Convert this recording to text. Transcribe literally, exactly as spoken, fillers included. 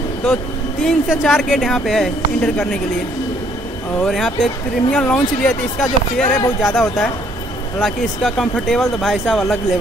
तो तीन से चार गेट यहाँ पे है इंटर करने के लिए। और यहाँ पे एक प्रीमियम लॉन्च भी है, तो इसका जो फेयर है बहुत ज़्यादा होता है। हालांकि इसका कंफर्टेबल तो भाई साहब अलग लेवल।